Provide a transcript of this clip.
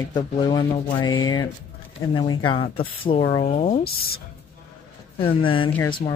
Like the blue and the white. And then we got the florals. And then here's more.